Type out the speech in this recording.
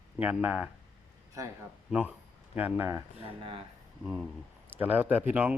งานนา ใช่ครับ เนาะงานนา งานนา ก็แล้วแต่พี่น้อง